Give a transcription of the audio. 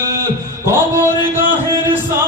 কবর গাহের।